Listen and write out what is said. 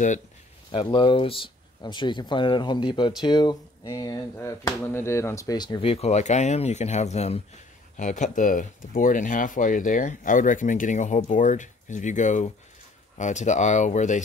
It at Lowe's. I'm sure you can find it at Home Depot too. And if you're limited on space in your vehicle like I am, you can have them cut the board in half while you're there. I would recommend getting a whole board, because if you go to the aisle where they